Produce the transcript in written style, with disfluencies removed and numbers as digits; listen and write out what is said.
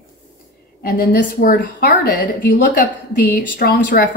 And then this word hearted, if you look up the Strong's